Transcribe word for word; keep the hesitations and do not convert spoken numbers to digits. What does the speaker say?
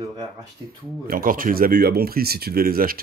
Devrais racheter tout. Et encore, tu les avais eu à bon prix si tu devais les acheter.